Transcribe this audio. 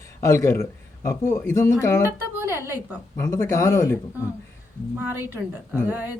ആൾക്കാരുടെ. അപ്പോൾ ഇതൊന്നും കാണാൻ പണ്ടത്തെ പോലെ അല്ല ഇപ്പം. പണ്ടത്തെ കാലമല്ലേ ഇപ്പം. മാറിയിട്ടുണ്ട്. അതായത്.